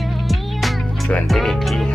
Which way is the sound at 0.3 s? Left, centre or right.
Centre.